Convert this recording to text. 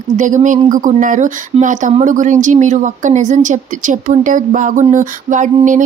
దిగమింగుకున్నారు. మా తమ్ముడు గురించి మీరు ఒక్క నిజం చెప్పుంటే బాగున్ను. వాడిని నేను.